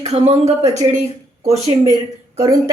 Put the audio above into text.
खमंग पचडी कोशिंबीर करून.